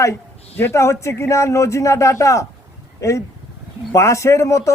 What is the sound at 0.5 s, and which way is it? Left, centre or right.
A man's voice, left.